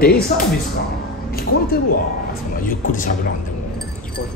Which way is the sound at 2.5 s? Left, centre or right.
Left.